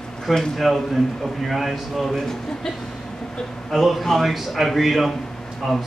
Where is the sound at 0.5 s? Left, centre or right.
Centre.